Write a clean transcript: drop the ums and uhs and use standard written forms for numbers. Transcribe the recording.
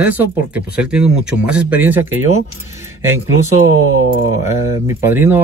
Eso, porque pues él tiene mucho más experiencia que yo, e incluso mi padrino.